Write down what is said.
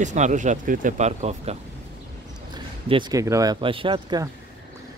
И снаружи открытая парковка. Детская игровая площадка.